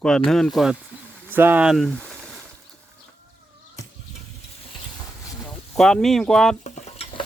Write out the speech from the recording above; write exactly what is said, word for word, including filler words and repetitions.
กวาดเฮือนกวาดซาน กวาดมีมกวาด